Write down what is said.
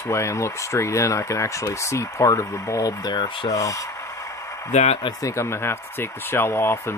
Way and look straight in, I can actually see part of the bulb there. So that, I think I'm gonna have to take the shell off and